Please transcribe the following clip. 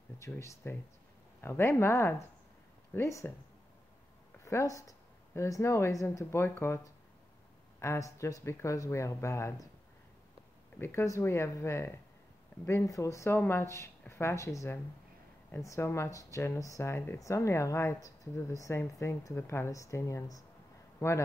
The Jewish state. Are they mad? Listen, first, there is no reason to boycott us just because we are bad. Because we have been through so much fascism and so much genocide, it's only a right to do the same thing to the Palestinians. What